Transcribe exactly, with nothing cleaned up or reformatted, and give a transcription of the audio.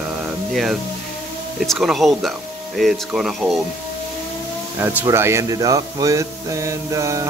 Uh, yeah, it's gonna hold though. It's gonna hold. That's what I ended up with, and uh,